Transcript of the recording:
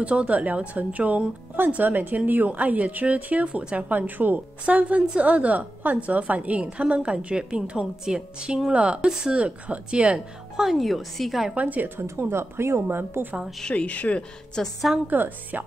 周的疗程中，患者每天利用艾叶汁贴敷在患处，2/3的患者反映他们感觉病痛减轻了。由此可见，患有膝盖关节疼痛的朋友们不妨试一试这3个小。